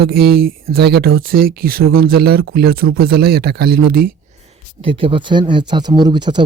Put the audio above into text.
এই জায়গাটা হচ্ছে কিশোরগঞ্জ জেলার কুলিয়ারচর উপজেলায়, এটা কালী নদী দেখতে পাচ্ছেন। চাচা মুরব্বী চাচা।